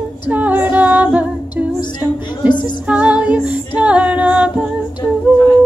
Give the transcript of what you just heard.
turn a bird to stone. This is how you turn a bird to